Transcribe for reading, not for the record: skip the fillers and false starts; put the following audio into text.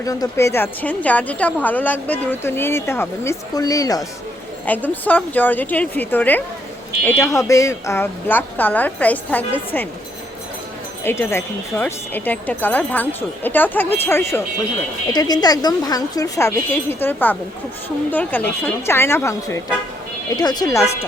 পর্যন্ত পেয়ে যাচ্ছেন। যার যেটা ভালো লাগবে দ্রুত নিয়ে নিতে হবে, মিস করলেই লস। একদম সফট জর্জেটের ভিতরে এটা হবে black colour, price থাকবে সেম। এটা দেখেন শর্টস, এটা একটা কালার ভাঙচুর, এটাও থাকবে 600। এটা কিন্তু একদম ভাঙচুর ফ্যাব্রিকের ভিতরে পাবেন, খুব সুন্দর কালেকশন, চায়না ভাঙচুর এটা। এটা হচ্ছে লাস্টটা।